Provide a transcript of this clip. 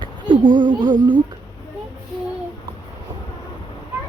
বড় ভাল্লুক।